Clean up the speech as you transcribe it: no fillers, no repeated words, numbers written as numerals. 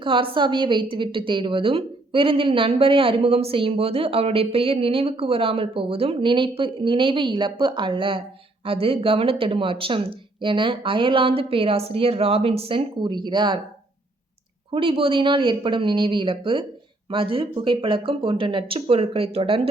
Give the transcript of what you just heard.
Car சாவியை வைத்துவிட்டு தேடுவதும், விருந்தில் நண்பரை அறிமுகம் செய்யும்போது அவருடைய பெயர் நினைவுக்கு வராமல் போவதும் நினைவு இழப்பு அல்ல, அது கவனத்தடுமாற்றம் என அயர்லாந்து பேராசிரியர் ராபின்சன் கூறுகிறார். குடிபோதையினால் ஏற்படும் நினைவு இழப்பு. மது, புகைப்பழக்கம் போன்ற நச்சுப் பொருட்களை தொடர்ந்து.